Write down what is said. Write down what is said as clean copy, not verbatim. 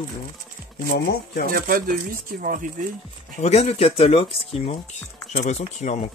Il m'en manque, hein. Il n'y a pas de vis qui vont arriver. Regarde le catalogue, ce qui manque. J'ai l'impression qu'il en manque.